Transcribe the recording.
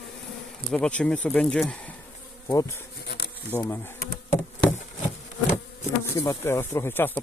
Zobaczymy, co będzie pod domem. Więc chyba teraz trochę ciasto.